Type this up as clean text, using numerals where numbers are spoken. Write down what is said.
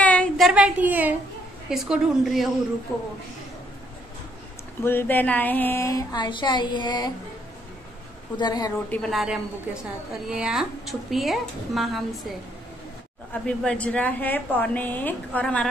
इधर बैठी है, इसको ढूंढ रही है हुरू को। बुलबेन आए हैं, आयशा आई है, उधर है रोटी बना रहे अम्बू के साथ, और ये यहाँ छुपी है माहम से। तो अभी बज रहा है 12:45 और हमारा।